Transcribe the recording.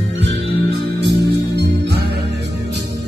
(no speech)